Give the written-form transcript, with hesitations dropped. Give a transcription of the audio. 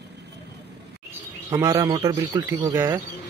हमारा मोटर बिल्कुल ठीक हो गया है।